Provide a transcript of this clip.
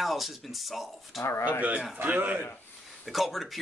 House has been solved. All right. Oh, good. Yeah. Good. The culprit appears.